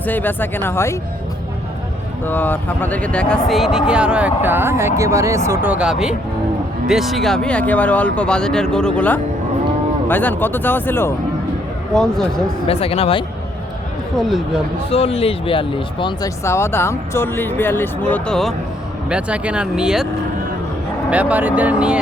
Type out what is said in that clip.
সেই বেচা কেনা হয়। তো আপনাদেরকে দেখাচ্ছি এইদিকে আরো একটা একেবারে ছোট গাভী, দেশি গাভী, একেবারে অল্প বাজেটের গরুগুলা। ভাইজান কত চাওয়া ছিল? 50। বেচা কেনা ভাই? 40 42। 40 42, 50 চাওয়া দাম, 40 42 মূলত বেচা কেনার নিয়ত ব্যাপারীদের নিয়ে।